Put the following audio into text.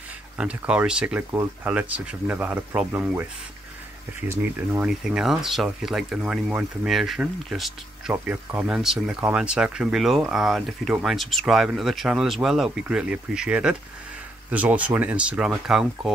And Hikari Cyclic Gold pellets, which I've never had a problem with. If you need to know anything else, or if you'd like to know any more information, just drop your comments in the comment section below, and if you don't mind subscribing to the channel as well, that would be greatly appreciated. There's also an Instagram account called